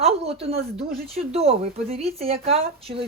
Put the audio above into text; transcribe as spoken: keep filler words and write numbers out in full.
А лот у нас дуже чудовий. Подивіться, яка чоловіча.